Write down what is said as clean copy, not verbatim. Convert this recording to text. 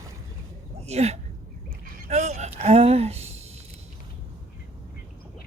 예. 아씨.